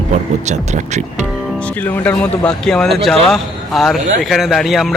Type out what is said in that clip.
পর্বতযাত্রা ট্রিপটি। 10 kilometre মতো বাকি আমাদের যাওয়া, আর এখানে দাঁড়িয়ে আমরা।